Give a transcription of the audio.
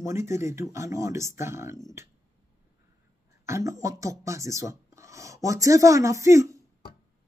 Money take dey do, I no understand. I no wan talk pass this one. Whatever una feel.